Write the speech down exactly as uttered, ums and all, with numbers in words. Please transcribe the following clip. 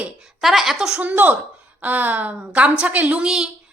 তারা এত সুন্দর গামছাকে লুঙ্গি।